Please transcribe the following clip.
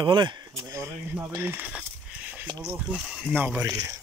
بەڵێ ناو بەرگێ.